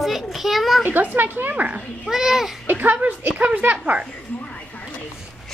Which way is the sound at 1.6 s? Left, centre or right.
Right.